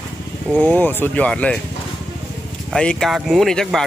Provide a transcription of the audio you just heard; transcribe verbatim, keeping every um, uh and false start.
โอ้สุดยอดเลย ไอ้กากหมูนี่จักบาท